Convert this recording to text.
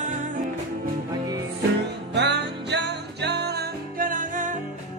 Sepanjang jalan kenangan.